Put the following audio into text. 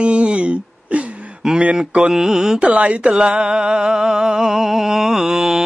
មានគុណថ្លៃថ្លា។